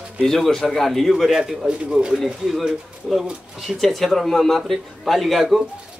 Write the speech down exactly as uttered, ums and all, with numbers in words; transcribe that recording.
हिजोको सरकारले यो गरेको थियो, अहिलेको उसले के गर्यो, लगभग शिक्षा क्षेत्रमा मात्रै पालिकाको।